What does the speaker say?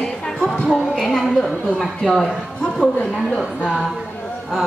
Hấp thu cái năng lượng từ mặt trời, hấp thu từ năng lượng.